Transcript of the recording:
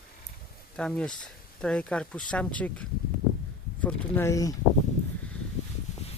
Tam jest Trachycarpus samczyk Fortunei.